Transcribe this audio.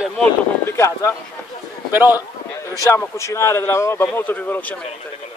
È molto complicata, però riusciamo a cucinare della roba molto più velocemente.